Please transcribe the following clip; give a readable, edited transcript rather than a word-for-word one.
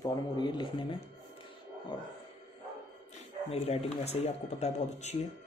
Problem हो रही है लिखने में, और मेरी राइटिंग वैसे ही आपको पता है बहुत अच्छी है।